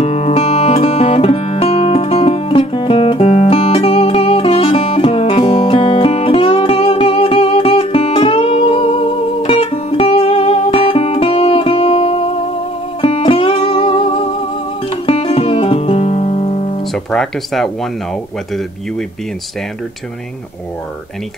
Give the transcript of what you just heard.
So practice that one note, whether you would be in standard tuning or any